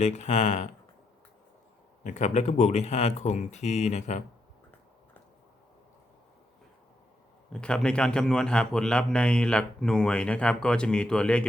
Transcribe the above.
เลข5นะครับแล้วก็บวกด้วย5คงที่นะครับ ในการคำนวณหาผลลัพธ์ในหลักหน่วยนะครับ ก็จะมีตัวเลข